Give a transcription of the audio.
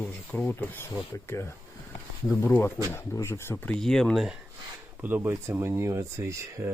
Дуже круто, все таке добротне, дуже все приємне. Подобається мені оцей.